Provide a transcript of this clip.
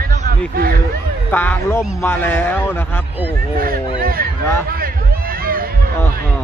นี่คือกลางล่มมาแล้วนะครับ โอ้โห นะ